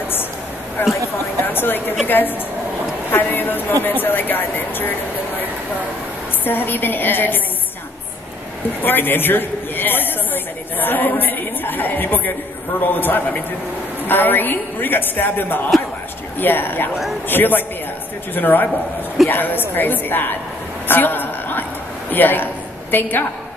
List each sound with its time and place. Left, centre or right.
1.4 s a sound: left
2.0 s a woman's voice: left
6.4 s a woman's voice: left
8.8 s a woman's voice: left
20.9 s a sound: left
22.1 s a woman's voice: left